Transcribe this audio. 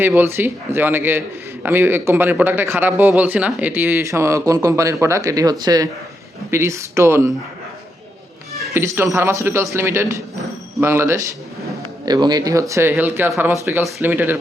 বলছি যে অনেকে, আমি কোম্পানির প্রোডাক্টটা খারাপও বলছি না। এটি কোন কোম্পানির প্রোডাক্ট? এটি হচ্ছে প্রিস্টোন ফার্মাসিউটিক্যালস লিমিটেড, বাংলাদেশ। এবং এটি হচ্ছে health care pharmaceuticals লিমিটেডের।